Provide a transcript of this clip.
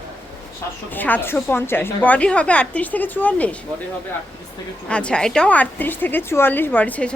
750। Body হবে 38 থেকে 44। Body হবে 38 থেকে 44। আচ্ছা, এটাও 38 থেকে 44 বডি সাইজ।